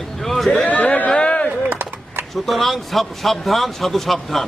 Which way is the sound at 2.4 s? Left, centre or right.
Centre.